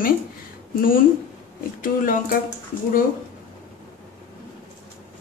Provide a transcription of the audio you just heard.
নুন, একটু লঙ্কা গুঁড়ো।